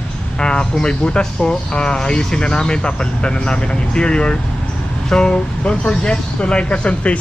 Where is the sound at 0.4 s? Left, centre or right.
Left.